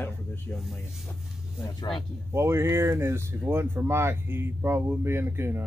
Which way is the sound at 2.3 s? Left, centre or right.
Centre.